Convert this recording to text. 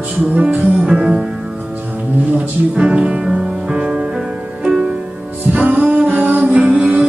추억하고 혼자 무너지고 사랑이.